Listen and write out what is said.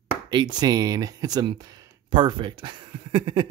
18. It's a perfect.